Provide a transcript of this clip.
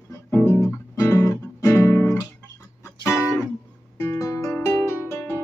Deixa eu.